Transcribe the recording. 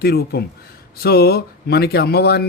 రూపం. సో మనకి అమ్మవారిని.